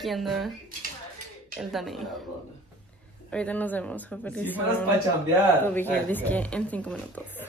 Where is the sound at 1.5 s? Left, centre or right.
Centre.